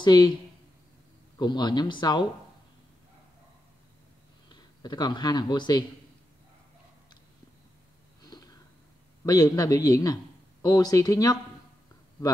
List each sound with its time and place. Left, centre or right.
0.0 s speech: centre
1.4 s speech: centre
4.5 s a man's voice: centre
8.2 s a sound: centre
9.2 s a man's voice: centre